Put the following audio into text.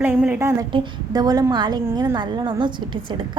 ഫ്ലെയിമിലിടുക. എന്നിട്ട് ഇതേപോലെ മാല ഇങ്ങനെ നല്ലോണം ഒന്ന് ചുറ്റിച്ചെടുക്കുക.